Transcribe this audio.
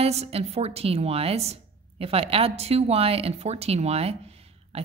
Y's and 14 y's. If I add 2y and 14y, I